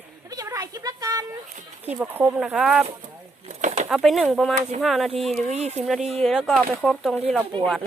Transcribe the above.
ไม่จะมาถ่ายคลิปละกัน ที่ประคบนะครับ เอาไปนึ่งประมาณ 15 นาทีหรือ 20 นาที แล้วก็เอาไปคบตรงที่เราปวด